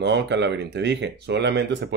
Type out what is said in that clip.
No, Calaverín, te dije, solamente se puede.